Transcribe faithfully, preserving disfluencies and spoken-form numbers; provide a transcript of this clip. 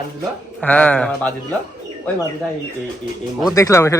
দিল। হ্যাঁ। আমার বাজি দিল, ওই মাদিটা এই এই এই- এই ও দেখলাম।